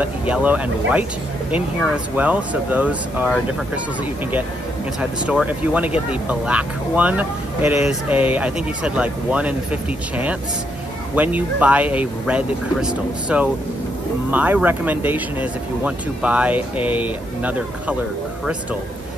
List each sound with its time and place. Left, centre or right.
0.0 s speech: centre
5.2 s speech: centre